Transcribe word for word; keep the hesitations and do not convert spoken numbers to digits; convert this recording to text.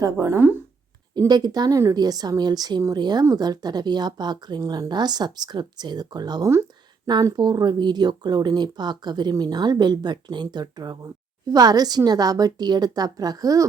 வேணும். இன்றைக்கு தான் என்னுடைய சமையல் செய்முறையை முதல் தடவையாக பார்க்குறீங்களாண்டா சப்ஸ்கிரைப் செய்து கொள்ளவும். நான் போடுற வீடியோக்களை உடனே பார்க்க விரும்பினால் பெல் பட்டனை தொட்டுறவும். இவ்வாறு சின்னதாக வெட்டி எடுத்த பிறகு.